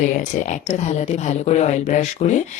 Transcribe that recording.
গেছে। একটা থালাতে ভালো করে অয়েল ব্রাশ করে।